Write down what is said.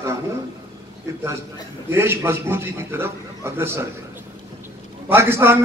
हूं कि देश मजबूती की तरफ अग्रसर है। पाकिस्तान।